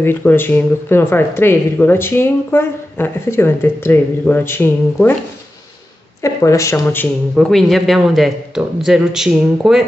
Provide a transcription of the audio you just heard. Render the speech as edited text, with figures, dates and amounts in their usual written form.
2,5, possiamo fare 3,5, effettivamente 3,5 e poi lasciamo 5, quindi abbiamo detto 0,5.